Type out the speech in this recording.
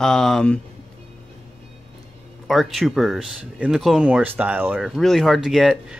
ARC Troopers in the Clone Wars style are really hard to get.